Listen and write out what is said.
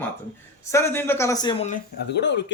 మాత్రమే. సరే, దీంట్లో కలర్స్ ఏమున్నాయి అది కూడా.